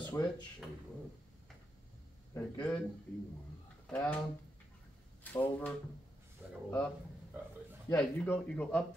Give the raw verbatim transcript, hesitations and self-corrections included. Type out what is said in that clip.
Switch. Very good. Down, over, up. Yeah, you go, you go up.